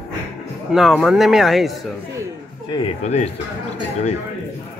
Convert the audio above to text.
No, ma non è mia questo. Sì, ho detto, scritto lì.